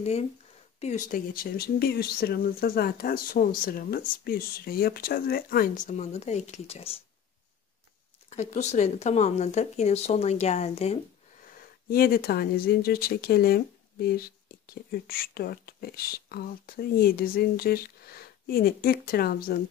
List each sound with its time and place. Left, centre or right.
0.7 s speech: left
8.3 s speech: left
11.5 s speech: left